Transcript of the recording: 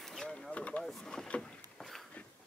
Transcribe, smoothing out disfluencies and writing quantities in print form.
All right, another bite.